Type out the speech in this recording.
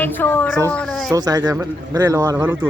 โชว์รอเลย สงสัยจะไม่ได้รอหรอกว่าลุงตู่